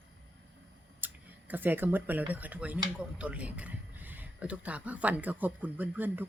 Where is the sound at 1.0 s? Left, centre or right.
Centre.